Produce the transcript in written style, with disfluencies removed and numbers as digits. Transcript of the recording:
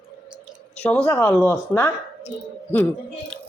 সমোসা খাওয়ার লস না। হুম।